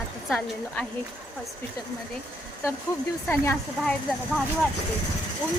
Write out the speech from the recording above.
आता चाललेलो आहे हॉस्पिटलमध्ये. तर खूप दिवसांनी असं बाहेर जरा भारी वाटते. ऊन.